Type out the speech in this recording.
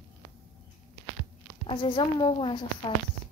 Às vezes eu morro nessa fase.